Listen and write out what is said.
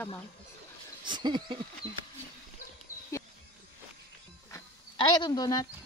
Ay, itong donut.